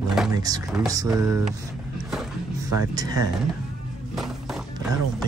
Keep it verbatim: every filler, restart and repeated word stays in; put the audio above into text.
Lamb exclusive five ten, but I don't think.